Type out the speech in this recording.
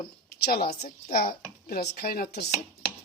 Çalarsak daha biraz kaynatırsak.